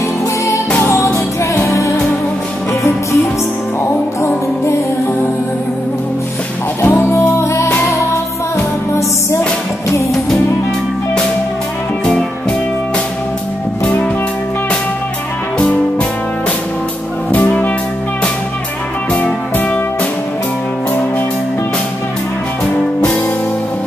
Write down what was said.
We're gonna drown if it keeps on coming down. I don't know how I find myself again.